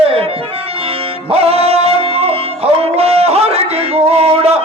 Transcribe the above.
మాకు అవ్వారికి కూడా.